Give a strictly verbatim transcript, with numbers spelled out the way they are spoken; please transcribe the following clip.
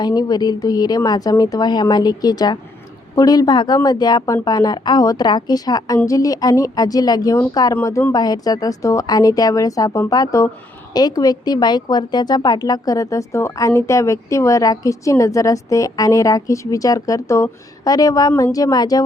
वाहिनीवरील तू ही रे माझा मितवा ह्या मालिकेच्या पुढील भागामध्ये आपण पाहणार आहोत, राकेश हा अंजली आणि आजीला घेऊन कारमधून बाहेर जात असतो आणि त्यावेळेस आपण पाहतो एक व्यक्ती बाईकवर त्याचा पाठलाग करत असतो आणि त्या व्यक्तीवर राकेशची नजर असते आणि राकेश विचार करतो, अरे वा, म्हणजे माझ्या.